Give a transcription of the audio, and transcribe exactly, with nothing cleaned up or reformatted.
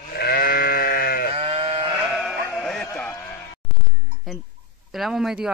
Ahí está. La hemos metido.